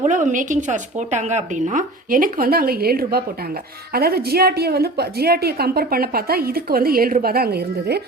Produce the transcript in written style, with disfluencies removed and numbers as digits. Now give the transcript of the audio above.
எவ்வளோ making charge போட்டாங்க அப்படின்னா எனக்கு வந்து அங்கே 7 ரூபாய் போட்டாங்க. அதாவது ஜிஆர்டியை கம்பேர் பண்ண பார்த்தா இதுக்கு வந்து 7 ரூபாய் தான் அங்கே இருந்தது.